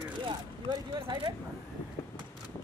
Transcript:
Tiwari Tiwari side.